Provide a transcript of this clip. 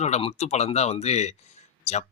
முத்து பழம் தான் வந்து.